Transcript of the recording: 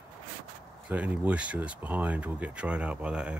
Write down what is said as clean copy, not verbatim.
So any moisture that's behind will get dried out by that air.